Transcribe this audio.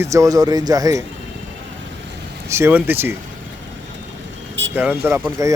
जवळजवळ रेंज आहे शेवंतीची. त्यानंतर आपण काही.